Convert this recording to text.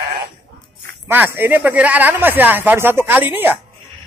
Mas, ini perkiraan anu Mas ya, baru satu kali ini ya?